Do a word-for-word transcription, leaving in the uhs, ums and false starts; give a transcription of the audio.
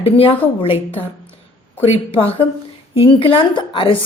கடுமையாக உழைத்தார். குறிப்பாக இங்கிலாந்து அரசு.